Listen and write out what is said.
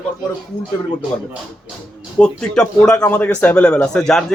পরে full payment করতে পারবেন। প্রত্যেকটা প্রোডাক্ট আমাদের কাছে অ্যাভেলেবেল আছে, যার যে।